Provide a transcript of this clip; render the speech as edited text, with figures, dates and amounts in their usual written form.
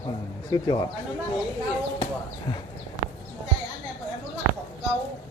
สุดยอด อนุรักษ์ของเก่า ใจ้ อันเนี้ยเปิ้นอนุรักษ์ของเก่า